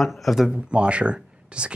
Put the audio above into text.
Of the washer to secure.